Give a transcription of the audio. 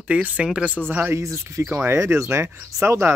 Ter sempre essas raízes que ficam aéreas, né, saudáveis.